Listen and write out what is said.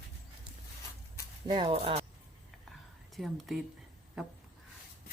แล้วเชื่อมติดกับ